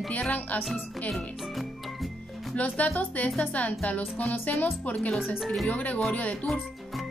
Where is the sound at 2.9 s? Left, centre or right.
Left.